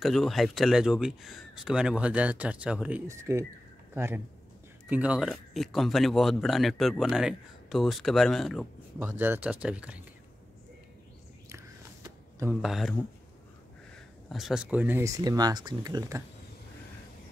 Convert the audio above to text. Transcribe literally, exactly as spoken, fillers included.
का जो हाइप चल रहा है जो भी, उसके बारे में बहुत ज़्यादा चर्चा हो रही है इसके कारण, क्योंकि अगर एक कंपनी बहुत बड़ा नेटवर्क बना रहे तो उसके बारे में लोग बहुत ज़्यादा चर्चा भी करेंगे। तो मैं बाहर हूँ, आसपास कोई नहीं, इसलिए मास्क निकल रहा था।